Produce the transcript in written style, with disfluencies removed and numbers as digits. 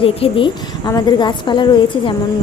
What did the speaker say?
রেখে দিই। আমাদের গাছপালা রয়েছে, যেমন।